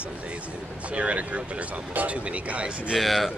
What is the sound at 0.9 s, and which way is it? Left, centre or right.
Speech, right.